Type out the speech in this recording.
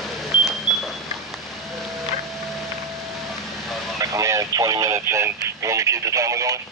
Command, 20 minutes in. You want me to keep the timer going?